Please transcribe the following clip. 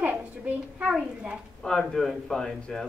Okay, Mr. B, how are you today? I'm doing fine, Jazz.